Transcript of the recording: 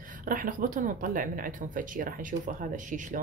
راح نخبطهم ونطلع من عندهم فد شي، راح نشوف هذا الشيء شلون.